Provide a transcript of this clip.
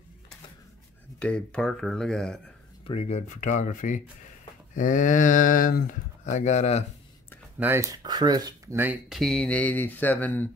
Dave Parker, look at that. Pretty good photography. And I got a nice crisp 1987.